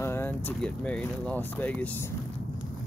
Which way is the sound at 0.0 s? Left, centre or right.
Centre.